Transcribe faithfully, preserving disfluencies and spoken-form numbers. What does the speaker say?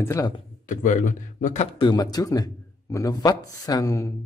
Rất là tuyệt vời luôn. Nó khắc từ mặt trước này mà nó vắt sang.